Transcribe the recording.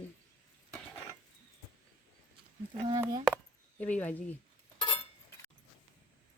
तुम्हाला घ्या. हे बाई भाजी घे.